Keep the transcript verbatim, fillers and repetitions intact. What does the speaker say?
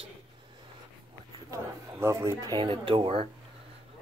Look at the lovely painted door.